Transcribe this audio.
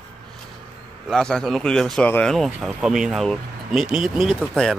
Last night, I couldn't get so I know. I come in, mi little tired.